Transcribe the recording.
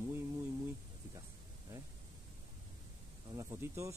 Muy, muy, muy eficaz, ¿eh? Unas fotitos.